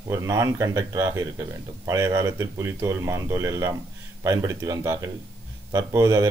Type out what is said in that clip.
ஒரு நான் கண்டக்டராக இருக்க வேண்டும். பழைய காலத்தில் புலித்தோல், மான்தோல் எல்லாம் பயன்படுத்தி வந்தார்கள். தற்போது.